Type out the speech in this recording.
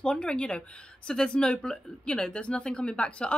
Wondering, you know, so there's no, you know, there's nothing coming back to,